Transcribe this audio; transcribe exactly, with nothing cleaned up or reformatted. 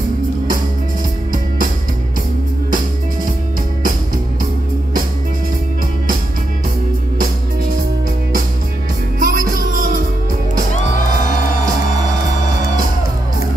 How we doing, London?